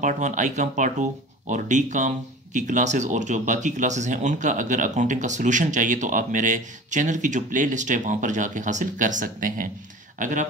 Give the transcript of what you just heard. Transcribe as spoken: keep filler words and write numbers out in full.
Part one, I Com part two और D com की classes और जो बाकी क्लासेस हैं, उनका अगर अकाउंटिंग का सोल्यूशन चाहिए तो आप मेरे चैनल की जो प्ले लिस्ट है, वहाँ पर जाके हासिल कर सकते हैं। अगर आप।